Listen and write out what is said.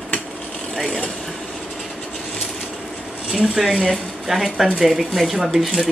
Ayan. In fairness, kahit pandemic, medyo mabilis na.